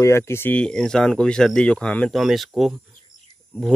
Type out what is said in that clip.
या किसी इंसान को भी सर्दी जुकाम है तो हम इसको।